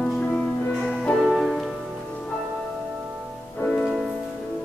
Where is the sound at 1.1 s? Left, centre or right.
Centre.